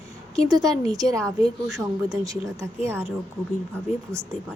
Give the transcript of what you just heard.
কিন্তু তার নিজের আবেগ ও সংবেদনশীলতাকে আরও গভীরভাবে বুঝতে পারে।